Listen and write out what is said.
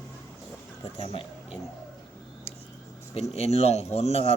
เพื่อทำให้เอ็น เป็นเอ็นล่องหนนะครับ